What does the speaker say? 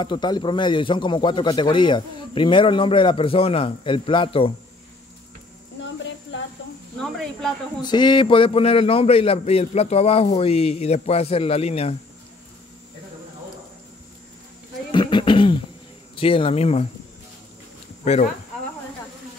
Total y promedio, y son como 4 categorías. Primero el nombre de la persona, el plato. Nombre, plato. Nombre y plato juntos. Sí, podés poner el nombre y el plato abajo y después hacer la línea. Sí, en la misma. Pero acá, abajo de acá.